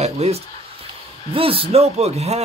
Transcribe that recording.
At least. This notebook